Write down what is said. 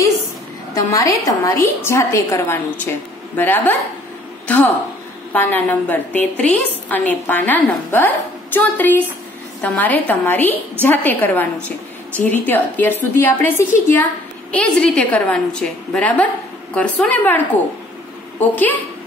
તમારે તમારી જાતે કરવાનું છે, બરાબર? ધ પાના નંબર 33 અને પાના નંબર 34 તમારે તમારી જાતે કરવાનું છે. જે રીતે અત્યાર સુધી આપણે શીખી ગયા એ જ રીતે કરવાનું છે, બરાબર? કરશો ને બાળકો? ઓકે.